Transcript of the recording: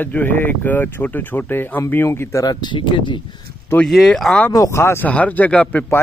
जो है एक छोटे छोटे अम्बियों की तरह, ठीक है जी। तो ये आम और ख़ास हर जगह पे पाए।